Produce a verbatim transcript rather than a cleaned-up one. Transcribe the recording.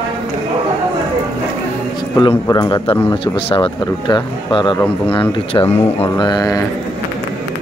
Sebelum keberangkatan menuju pesawat Garuda, para rombongan dijamu oleh.